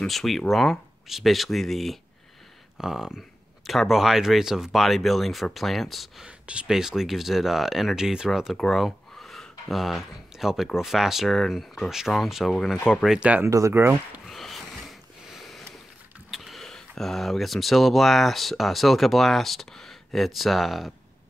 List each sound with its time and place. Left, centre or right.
0.0 s speech: centre
2.8 s speech: centre
6.2 s speech: right
6.7 s speech: centre
8.6 s speech: centre
12.1 s speech: centre
12.6 s speech: centre
13.5 s speech: right
14.2 s a sound: centre
15.3 s sniff: centre
16.3 s a sound: centre
16.6 s speech: centre